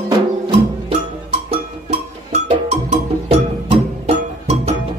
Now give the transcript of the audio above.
(no speech)